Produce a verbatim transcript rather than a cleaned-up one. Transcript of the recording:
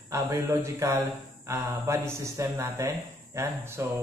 uh, biological uh, body system natin. Yan. So,